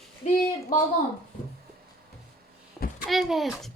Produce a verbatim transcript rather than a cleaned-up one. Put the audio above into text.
Bir balon. Evet.